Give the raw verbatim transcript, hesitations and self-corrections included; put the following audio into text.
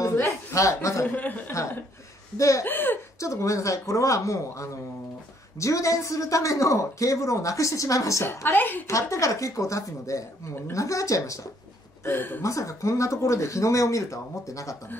ですね。はい、まさに。はい。で、ちょっとごめんなさい。これはもう、あのー、充電するためのケーブルをなくしてしまいました。あれ？買ってから結構経つので、もうなくなっちゃいました。えーと、まさかこんなところで日の目を見るとは思ってなかったの。